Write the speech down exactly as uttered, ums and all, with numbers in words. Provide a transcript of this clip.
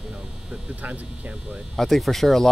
You know, the, the times that you can play. I think for sure a lot.